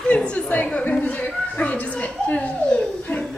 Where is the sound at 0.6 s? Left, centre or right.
Left.